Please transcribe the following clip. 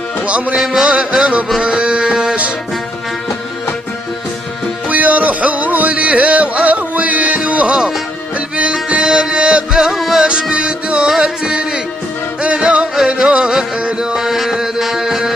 وعمري ما نبرش. ويا روحوا ليها وعوينوها البنت اللي باش بداتني أنا أنا أنا أنا.